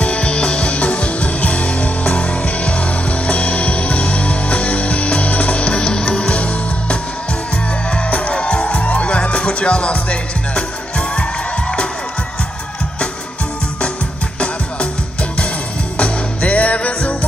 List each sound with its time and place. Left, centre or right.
0.0 s music: left
8.1 s music: left
16.0 s music: left